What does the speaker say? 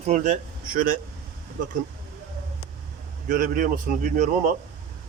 Kontrolde şöyle bakın, görebiliyor musunuz bilmiyorum ama.